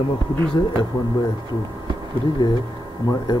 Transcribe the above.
আমাক সুধিছে F1 by F2। গতিকে আমাৰ।